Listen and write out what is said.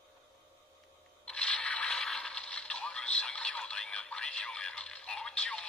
とある三兄弟が繰り広げるおうち。